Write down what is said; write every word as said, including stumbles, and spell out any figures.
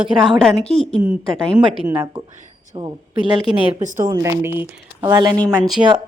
రావడానికి ఇంత టైం పట్టింది నాకు. సో పిల్లలకి నేర్పిస్తూ ఉండండి, వాళ్ళని మంచిగా.